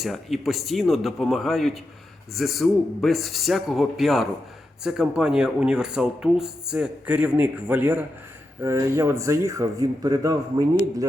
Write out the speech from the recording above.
І постійно допомагають ЗСУ без всякого піару. Це компанія Universal Tools, це керівник Валера. Я от заїхав, він передав мені для.